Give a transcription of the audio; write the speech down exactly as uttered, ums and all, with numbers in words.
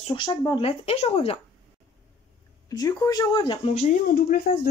Sur chaque bandelette et je reviens. Du coup, je reviens. Donc j'ai mis mon double face de